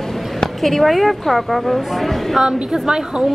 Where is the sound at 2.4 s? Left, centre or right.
Right.